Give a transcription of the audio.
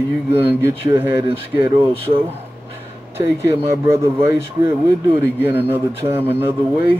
You gonna get your hat and sket also. Take care, my brother Vice Grip. We'll do it again another time, another way.